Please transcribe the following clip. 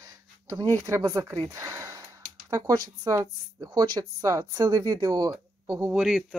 То мені їх треба закрити. Так хочеться ціле відео поговорити.